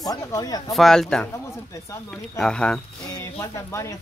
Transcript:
Falta todavía, Falta. Estamos empezando ahorita. Ajá. Faltan varias.